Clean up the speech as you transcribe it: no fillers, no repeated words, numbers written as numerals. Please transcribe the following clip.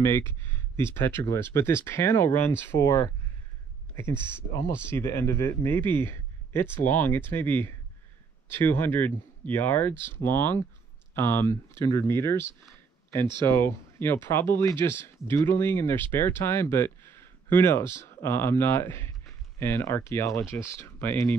Make these petroglyphs. But this panel runs for, I can almost see the end of it. Maybe it's long. It's maybe 200 yards long, 200 meters. And so, you know, probably just doodling in their spare time, but who knows? I'm not an archaeologist by any